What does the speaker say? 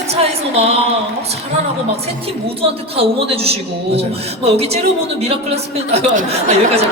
차에서 막 잘하라고 막 세 팀 모두한테 다 응원해주시고 맞아요. 막 여기 째려보는 미라클라스 팬, 여기까지.